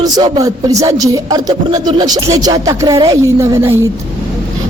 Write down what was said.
सोबत पोलिसांचे अर्थपूर्ण दुर्लक्ष असल्याच्या तक्रारही नव्या नाहीत.